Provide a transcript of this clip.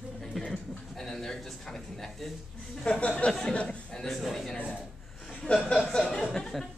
Right here. And then they're just kind of connected. And this is the internet. So.